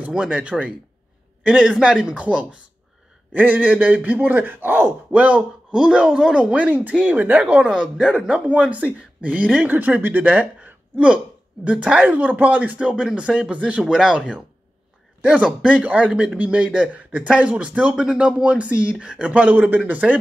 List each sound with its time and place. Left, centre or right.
0.1 s speech: right
1.8 s speech: right
3.6 s speech: right
5.1 s speech: right
6.5 s speech: right; by 8.2 s centre
8.5 s speech: right
9.7 s speech: right
12.0 s speech: right
12.7 s speech: centre
13.8 s speech: centre
17.9 s speech: centre
19.5 s speech: right